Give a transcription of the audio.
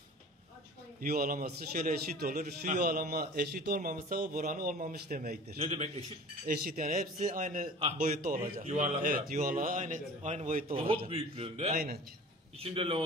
Yuvarlaması şöyle eşit olur. Şu yuvarlama eşit olmamışsa o buranı olmamış demektir. Ne demek eşit? Eşit yani hepsi aynı boyutta olacak. Yuvarlaklar. Evet, yuvarlağı aynı boyutta Nohut olacak. büyüklüğünde. Aynen. İçinde.